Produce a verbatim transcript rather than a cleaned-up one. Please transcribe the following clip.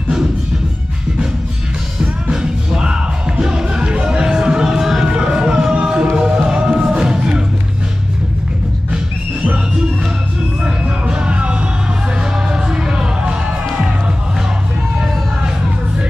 Wow! Yo, let's make some noise for the first round! Round two, round two, second round. Secondo giro.